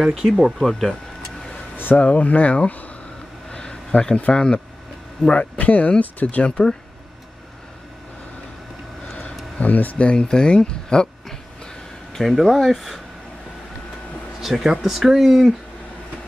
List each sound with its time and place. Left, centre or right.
0.0 s speech: centre
2.0 s speech: left
3.5 s a sound: centre
4.3 s speech: centre
5.3 s speech: left
6.5 s speech: centre
9.6 s speech: left
10.1 s speech: centre
12.1 s speech: centre
14.4 s speech: centre